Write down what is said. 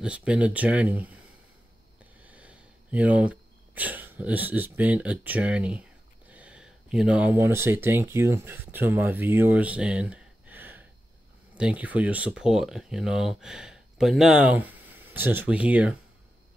It's been a journey. You know, it's been a journey. You know, I want to say thank you to my viewers and thank you for your support, you know. But now, since we're here,